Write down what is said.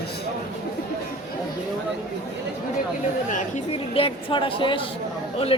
খিচুড়ির ডেক ছড়া শেষ।